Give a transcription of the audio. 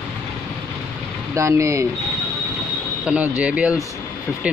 దాన్ని తను JBL 15.